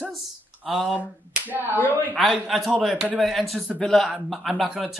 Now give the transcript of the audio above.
Yeah. Really? I told her if anybody enters the villa, I'm not going to.